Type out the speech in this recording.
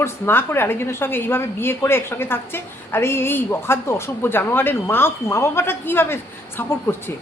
না করে আরেকজনের সঙ্গে এইভাবে বিয়ে করে একসঙ্গে থাকছে। আর এই অখাদ্য অসভ্য জানোয়ারের মা বাবাটা কীভাবে সাপোর্ট করছে?